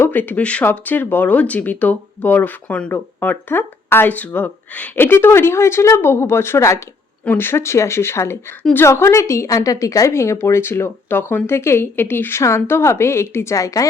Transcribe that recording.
পৃথিবীর সবচেয়ে বড় জীবিত বরফখণ্ড, অর্থাৎ আইসবার্গ। এটি তৈরি হয়েছিল বহু বছর আগে, 1986 সালে, যখন এটি অ্যান্টার্কটিকায় ভেঙে পড়েছিল। তখন থেকেই এটি শান্তভাবে একটি জায়গায়।